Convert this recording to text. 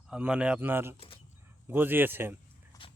মানে আপনার গজিয়েছে।